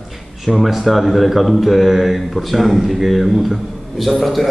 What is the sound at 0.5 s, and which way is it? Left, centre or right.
Speech, centre.